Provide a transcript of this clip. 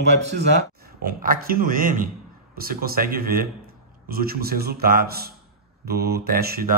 Vai precisar. Bom, aqui no M você consegue ver os últimos resultados do teste da